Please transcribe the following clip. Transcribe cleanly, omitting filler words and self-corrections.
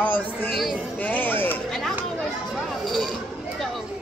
See that. And I always drive with it. So.